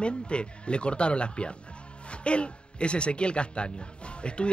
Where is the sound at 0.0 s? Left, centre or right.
Left.